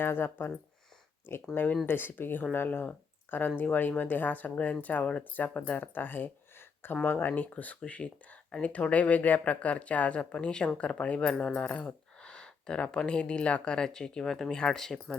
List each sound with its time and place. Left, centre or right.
0.0 s speech: left
1.5 s speech: left; by 15.2 s centre